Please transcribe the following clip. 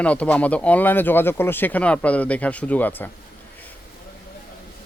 অথবা আমাদের অনলাইনে যোগাযোগ করলে সেখানেও আপনাদের দেখার সুযোগ আছে।